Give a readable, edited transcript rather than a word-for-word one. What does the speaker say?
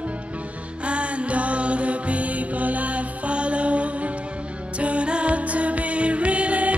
And all the people I followed turn out to be really.